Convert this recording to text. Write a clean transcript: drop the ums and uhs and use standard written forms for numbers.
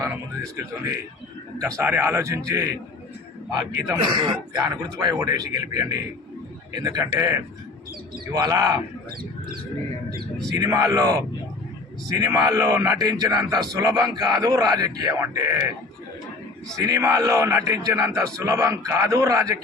ముందు తీసుకెళ్తుంది. ఒక్కసారి ఆలోచించి మా గీతమ్మకు ఫ్యాన్ గుర్తుపై ఓటేసి గెలిపియండి. ఎందుకంటే ఇవాళ సినిమాల్లో నటించినంత సులభం కాదు రాజకీయం అంటే. సినిమాల్లో నటించినంత సులభం కాదు రాజకీయం.